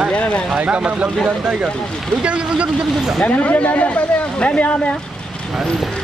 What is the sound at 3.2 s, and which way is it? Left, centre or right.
Speech, left.